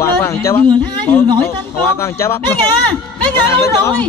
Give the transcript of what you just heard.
Vừa la vừa gọi tên con. Bé Nga, bé Nga đâu rồi?